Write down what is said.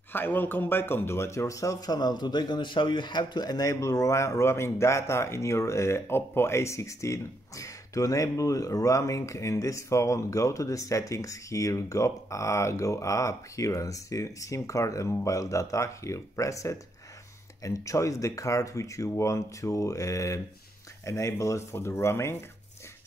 Hi, welcome back on Do It Yourself channel. Today I'm gonna show you how to enable roaming data in your Oppo A16. To enable roaming in this phone, go to the settings here, go up here and SIM card and mobile data here, press it and choose the card which you want to enable it for the roaming.